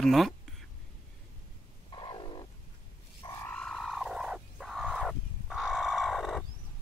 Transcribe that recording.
இருந்தோம்.